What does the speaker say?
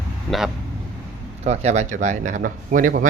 นะครับ ก็แค่ไว้จดไว้นะครับเนาะงวดนี้ผมให้